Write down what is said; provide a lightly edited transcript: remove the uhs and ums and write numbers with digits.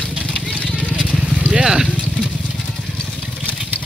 Yeah.